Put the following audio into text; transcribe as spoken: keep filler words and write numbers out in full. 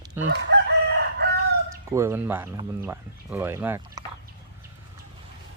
อืม กล้วยมันหวานครับมันหวาน อร่อยมาก